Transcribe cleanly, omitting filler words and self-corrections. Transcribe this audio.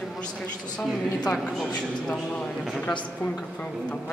Можно сказать, что сам не так, в общем-то, давно. Я прекрасно помню, как вы там.